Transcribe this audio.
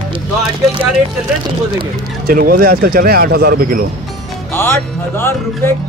तो आजकल क्या रेट चल रहे हैं चिलगोजे के? चिलगोजे आजकल चल रहे हैं 8,000 रुपये किलो। 8,000 रुपये।